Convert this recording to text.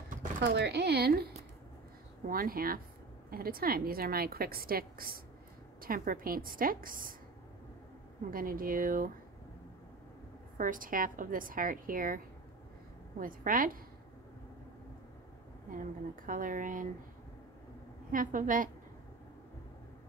Color in one half at a time. These are my Quick Stix Tempera paint sticks. I'm going to do first half of this heart here with red, and I'm going to color in half of it.